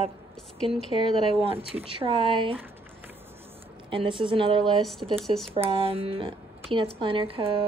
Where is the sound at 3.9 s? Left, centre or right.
Centre.